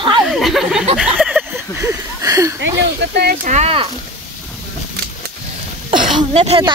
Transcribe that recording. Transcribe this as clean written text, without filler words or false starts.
Nej thaij.